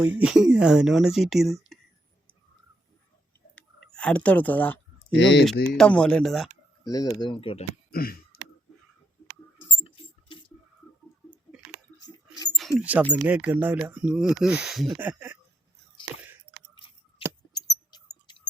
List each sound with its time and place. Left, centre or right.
0.0 s speech: centre
3.9 s speech: centre
5.1 s speech: left
5.6 s speech: centre
6.8 s speech: centre
7.9 s a sound: left
9.8 s rodents: centre
12.5 s a sound: centre
12.8 s speech: centre
16.7 s keys jangling: centre
17.5 s a sound: centre